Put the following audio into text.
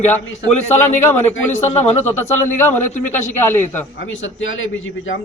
घ्या. पोलीस चला निघा म्हणे, पोलिसांना म्हणत होता चला निघा म्हणे, तुम्ही कसे काय आले इथं? आम्ही सत्तेवाले बीजेपीचे.